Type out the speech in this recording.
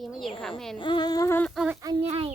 มายืนข้างแม่นี่ เอาอันใหญ่